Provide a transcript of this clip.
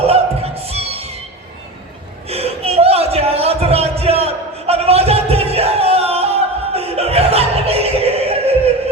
कशी? माझ्याच राज्यात आणि माझ्या देशात.